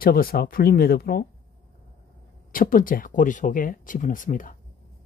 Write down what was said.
접어서 풀림 매듭으로 첫 번째 고리 속에 집어넣습니다.